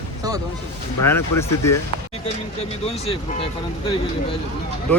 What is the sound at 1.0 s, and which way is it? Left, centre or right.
Speech, centre.